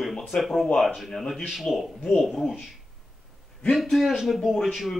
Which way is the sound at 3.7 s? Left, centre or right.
Centre.